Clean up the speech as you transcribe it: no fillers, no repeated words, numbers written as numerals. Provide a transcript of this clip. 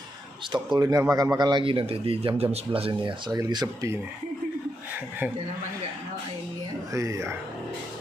Stok kuliner makan-makan lagi nanti di jam-jam 11 ini ya, selagi lagi sepi ini. Jangan nggak ini ya. Iya.